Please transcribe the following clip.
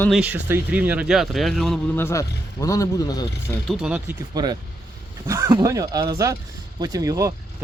Нижче стоїть рівня радіатора, як же воно буде назад? Воно не буде назад, пацани. Тут воно тільки вперед. Поняв? А назад потім його.